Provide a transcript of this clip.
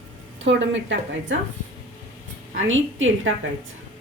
थोडं मीठ टाकायचं आणि तेल टाकायचं.